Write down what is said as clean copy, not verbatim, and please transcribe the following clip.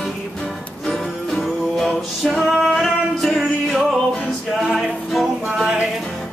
Deep blue ocean under the open sky. Oh my.